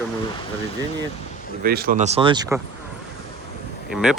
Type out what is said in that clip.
Цьому заведенні вийшло на сонечко. І ми.